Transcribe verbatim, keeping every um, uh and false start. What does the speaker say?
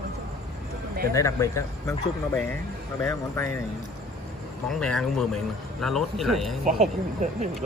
Mình thấy đặc biệt á. Măng trúc nó bé, nó bé ngón tay này. Món này ăn cũng vừa miệng nè, lá lốt với lại.